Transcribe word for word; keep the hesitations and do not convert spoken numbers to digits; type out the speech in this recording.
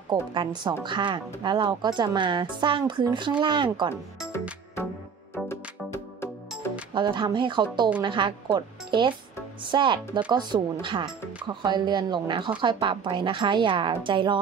กบกันสองข้าง แล้วเราก็จะมาสร้างพื้นข้างล่างก่อน เราจะทำให้เขาตรงนะคะ กด S Z แล้วก็ศูนย์ค่ะ ค่อยๆเลื่อนลงนะ ค่อยๆปรับไปนะคะ อย่าใจร้อน